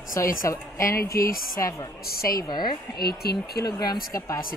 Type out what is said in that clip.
So it's an energy saver, 18 kilograms capacity.